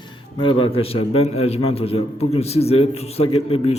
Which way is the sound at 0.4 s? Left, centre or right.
Left.